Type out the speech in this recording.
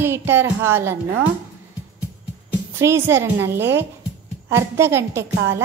Litre ಹಾಲನ್ನು ಫ್ರೀಝರ್ನಲ್ಲಿ ಅರ್ಧ ಗಂಟೆ ಕಾಲ.